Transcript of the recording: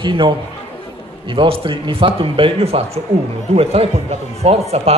I vostri, mi fate un bel, io faccio 1, 2, 3, poi mi fate un forza.